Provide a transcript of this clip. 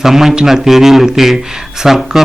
సంబంధించిన తేదీలు అయితే సర్కార్.